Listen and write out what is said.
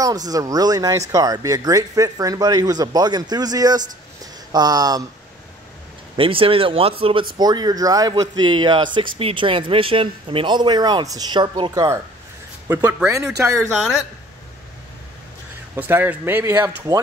This is a really nice car. It'd be a great fit for anybody who's a bug enthusiast. Maybe somebody that wants a little bit sportier drive with the 6-speed transmission. I mean, all the way around, it's a sharp little car. We put brand new tires on it. Those tires maybe have 20.